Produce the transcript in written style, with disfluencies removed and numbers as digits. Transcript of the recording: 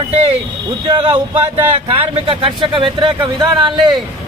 ఉద్యోగ, ఉపాధ్యాయ, కార్మిక, కర్షక వ్యతిరేక విధానాల్ని.